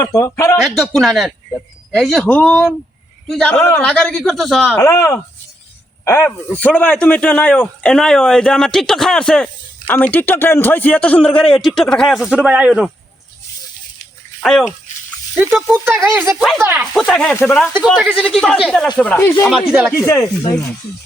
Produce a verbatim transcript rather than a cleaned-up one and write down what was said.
তো খারাপ। একদম কুনানের এই যে হুন, তুই যে আমার হ্যালো। রাগারাগি করতেছ। হ্যালো, এ ছোট ভাই, তুমি একটু নাইও, এ নাইও, এই যে আমার টিকটক খাই আছে, আমি টিকটকটা থইছি এত সুন্দর করে, এই টিকটকটা খাই আছে। ছোট ভাই, আয়ো নো, আয়ো। তুই তো কুত্তা খাইছে, কুত্তা। কোথায় খাই আছে বেড়া? তুই কুত্তা খাইছিলি, কি খাইছে? তোর খিদে লাগছে বেড়া। আমার খিদে লাগছে। কিসে?